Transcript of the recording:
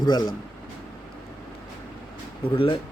ঘুরালাম, ঘুরালে।